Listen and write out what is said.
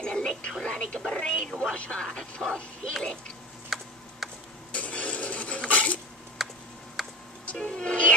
Electronic brainwasher for Felix.